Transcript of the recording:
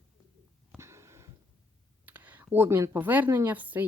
Обмін, повернення, все.